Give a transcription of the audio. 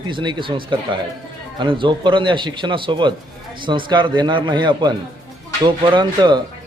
माहितीच नाही की संस्कार काय आहेत. आणि जोपर्यंत या शिक्षणासोबत संस्कार देणार नाही आपण, तोपर्यंत.